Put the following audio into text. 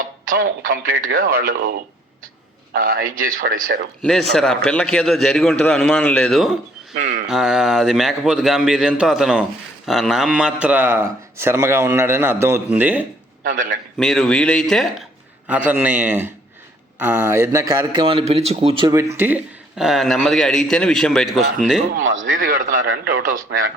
మొత్తం కంప్లీట్ గా వాళ్ళు ఇది చేసి పడేశారు. లేదు సార్, ఆ పిల్లకి ఏదో జరిగి ఉంటుందో అనుమానం లేదు. అది మేకపోతు గాంభీర్యంతో అతను నామమాత్ర శర్మగా ఉన్నాడని అర్థమవుతుంది. అదేలేండి. మీరు వీలైతే అతన్ని ఏదైనా కార్యక్రమాన్ని పిలిచి కూర్చోబెట్టి నెమ్మదిగా అడిగితేనే విషయం బయటకు వస్తుంది. మస్జిద్ కడుతున్నారని డౌట్ వస్తుంది నాకు.